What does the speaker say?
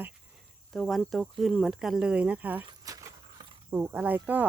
โตวันโตคืนเหมือนกันเลยนะคะ ปลูกอะไรก็